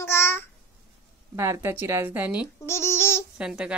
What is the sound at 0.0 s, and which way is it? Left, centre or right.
Babbling, left.